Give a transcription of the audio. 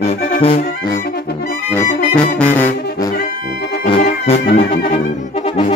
(no speech)